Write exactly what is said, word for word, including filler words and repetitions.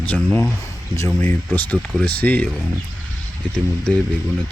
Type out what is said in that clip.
জন্য জমি প্রস্তুত করেছি এবং ইতিমধ্যে বেগুনের।